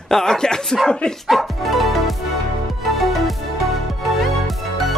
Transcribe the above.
Ja, okej, alltså på riktigt.